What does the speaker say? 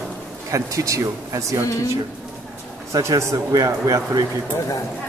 Can teach you as your teacher, such as we are three people.